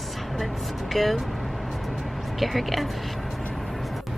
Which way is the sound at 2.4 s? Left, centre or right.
Centre.